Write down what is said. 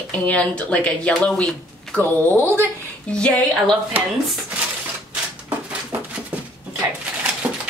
And like a yellowy gold. Yay, I love pens. Okay.